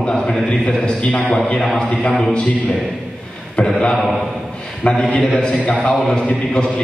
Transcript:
Meretrices de esquina cualquiera masticando un chicle. Pero claro, nadie quiere verse encajado en los típicos.